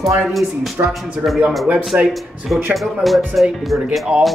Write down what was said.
Quantities, the instructions are gonna be on my website. So go check out my website. You're gonna get all